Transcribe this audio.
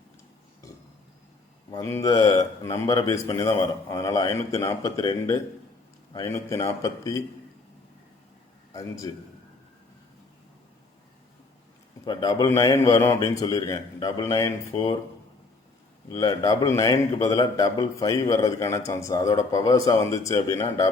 வந்த நம்பரை பேஸ் பண்ணி தான் வரும். அதனால் 542, 545. இப்போ 99 வரும் அப்படின்னு சொல்லியிருக்கேன். 994 இல்லை, 99க்கு பதிலாக 55 வர்றதுக்கான சான்ஸ். அதோட பவர்ஸாக வந்துச்சு அப்படின்னா.